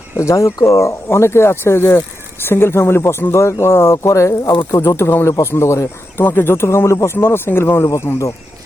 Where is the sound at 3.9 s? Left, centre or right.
Left.